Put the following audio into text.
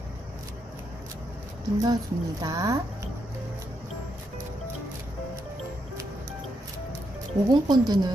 눌러줍니다. 오공폰드는